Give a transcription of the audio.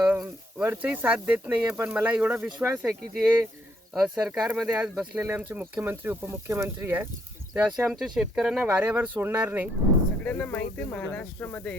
वरचेही साथ देत नाही आहे, पण मला एवढा विश्वास आहे की जे सरकारमध्ये आज बसलेले आमचे मुख्यमंत्री, उपमुख्यमंत्री आहे, ते असे आमच्या शेतकऱ्यांना वाऱ्यावर सोडणार नाही. सगळ्यांना माहिती आहे महाराष्ट्रामध्ये.